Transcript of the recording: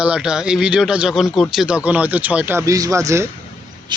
বেলাটা। এই ভিডিওটা যখন করছি তখন হয়তো 6টা 20 বাজে।